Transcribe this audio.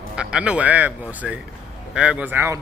I know what Av gonna say. Av gonna say, I don't.